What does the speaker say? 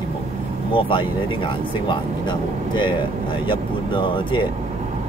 目。咁我發現呢啲顏色畫面啊，即係一般咯，即係。